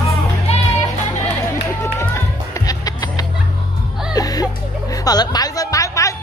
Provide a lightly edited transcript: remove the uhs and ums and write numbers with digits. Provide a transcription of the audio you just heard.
ឥឡូវបើកសិនបើកបើក។